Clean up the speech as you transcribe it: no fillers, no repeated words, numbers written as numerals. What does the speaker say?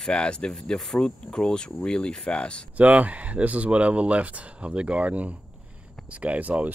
Fast. The fruit grows really fast. So this is whatever left of the garden. This guy is always